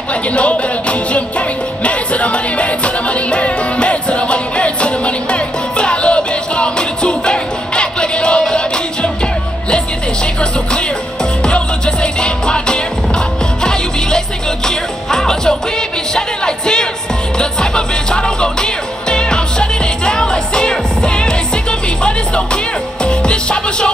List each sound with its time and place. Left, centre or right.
0.3 s music: left
11.4 s music: left
15.0 s music: centre